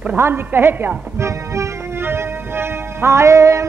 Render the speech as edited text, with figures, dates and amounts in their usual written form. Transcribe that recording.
प्रधान जी कहे क्या, हाय।